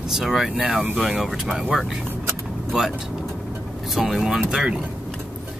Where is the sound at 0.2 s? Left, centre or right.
Centre.